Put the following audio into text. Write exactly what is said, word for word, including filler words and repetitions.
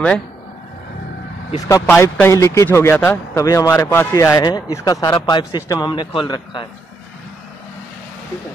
में इसका पाइप कहीं लीकेज हो गया था, तभी हमारे पास ही आए हैं। इसका सारा पाइप सिस्टम हमने खोल रखा है। ठीक है।